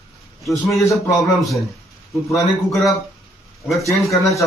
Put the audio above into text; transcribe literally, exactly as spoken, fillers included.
तो इसमें ये सब प्रॉब्लम्स हैं। तो पुराने कुकर आप अगर चेंज करना चाहो।